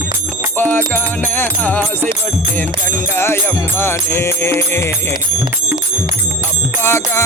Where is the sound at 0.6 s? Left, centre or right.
Left.